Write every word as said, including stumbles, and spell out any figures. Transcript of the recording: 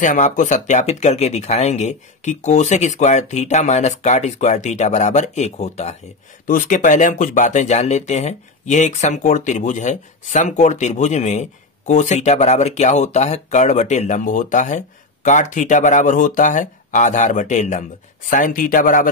हम आपको सत्यापित करके दिखाएंगे कि cosec square theta minus cot square theta बराबर एक होता है। तो उसके पहले हम कुछ बातें जान लेते हैं। यह एक समकोण त्रिभुज है। समकोण त्रिभुज में कोसेक थीटा बराबर क्या होता है, कर्ण बटे लंब होता है। काट थीटा बराबर होता है आधार बटे लंब। साइन थीटा बराबर।